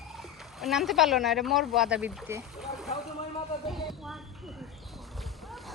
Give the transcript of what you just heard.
নামতে পারলো না, এটা মরবো আদা বিদ্যে।